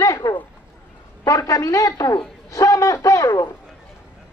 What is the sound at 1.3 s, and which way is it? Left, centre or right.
A man's voice, left.